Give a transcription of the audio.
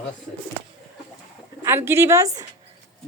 আর গিরিবাজ?